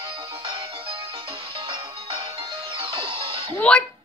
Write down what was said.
What?